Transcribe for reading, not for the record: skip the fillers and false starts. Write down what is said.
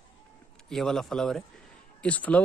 ये वाला फ्लावर है। इस फ्लावर।